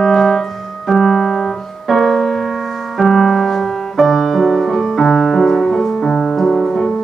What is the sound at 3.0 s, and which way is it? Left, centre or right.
Music, centre.